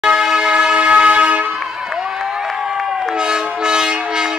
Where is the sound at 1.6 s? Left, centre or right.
Centre.